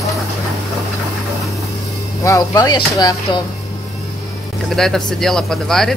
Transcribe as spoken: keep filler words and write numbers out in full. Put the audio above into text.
וואו, כבר יש ריח טוב. Когда это все дело подварится,